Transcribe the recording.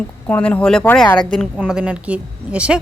কোনো দিন হলে পরে আর একদিন অন্য দিন আর কি এসে।